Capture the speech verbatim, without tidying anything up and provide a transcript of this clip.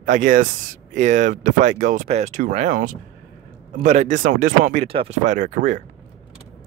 I guess if the fight goes past two rounds, but this, this won't be the toughest fight of her career.